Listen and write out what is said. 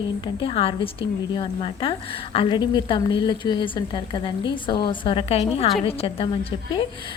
ఏంటంటే harvesting video అనమాట. Already మీరు తమ్నైల్లో చూసేసి ఉంటారు కదండి. సో సొరకాయని హార్వెస్ట్ చేద్దామని చెప్పి.